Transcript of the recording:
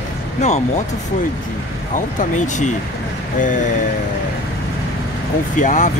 Não, a moto foi altamente confiável.